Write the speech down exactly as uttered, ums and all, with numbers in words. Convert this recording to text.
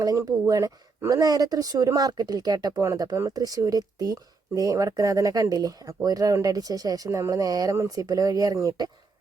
ഞങ്ങളിനി പോവുകയാണ്. നമ്മൾ നേരെ തൃശ്ശൂർ മാർക്കറ്റിലേക്കാട്ടോ പോണത്. അപ്പോൾ നമ്മൾ തൃശ്ശൂർ എത്തി. ഇതേ വടക്കുനാഥനെ കണ്ടില്ലേ? അപ്പോൾ ഒരു റൗണ്ട് അടിച്ച ശേഷം നമ്മൾ നേരെ മുനിസിപ്പൽ വഴി ഇറങ്ങിയിട്ട്.